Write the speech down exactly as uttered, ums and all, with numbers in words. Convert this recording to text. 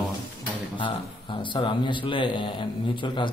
হ্যাঁ স্যার, আমি আসলে মিউচুয়াল ট্রাস্ট।